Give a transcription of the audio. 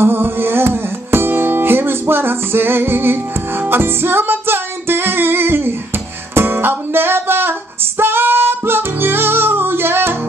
Yeah. Here is what I say. Until my dying day, I will never stop loving you, yeah.